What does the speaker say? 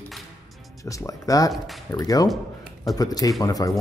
Just like that. There we go. I put the tape on if I want.